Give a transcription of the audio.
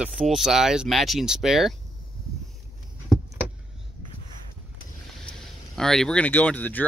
The full size matching spare. Alrighty, we're gonna go into the